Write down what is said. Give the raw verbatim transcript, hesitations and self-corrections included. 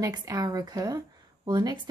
Next hour occur? Well, the next